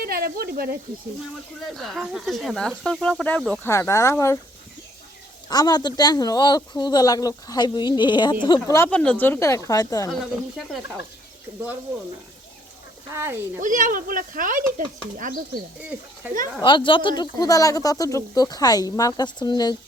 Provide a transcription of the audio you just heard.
Body বানাইতেছি। খাইতেছে না আজকাল পোলাপান এমন খায় না। আর আমার তো টেনশন, ওর ক্ষুদা লাগলো খাইবই নি, এত পোলাপান জোর করে খাওয়াইতে হয় না। হিংসা করে খাও, ধরবো না, খাই না। ওই যে আমার পোলা খাওয়াই দিতেছি আদর করে। ওর যতটুকু ক্ষুদা লাগে ততটুকু তো খাই, মার কাছ থেকে।